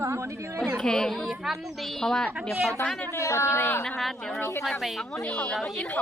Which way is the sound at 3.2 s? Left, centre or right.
Left.